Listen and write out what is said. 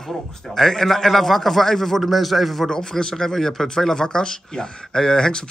Vooropgesteld. Hey, en Lavacca, even voor de mensen, even voor de opfrisser. Even. Je hebt twee Lavacca's. Ja. Hengst.